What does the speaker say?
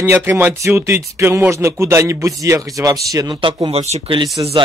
Не отремонтируют, и теперь можно куда-нибудь ехать вообще, на таком вообще колесе.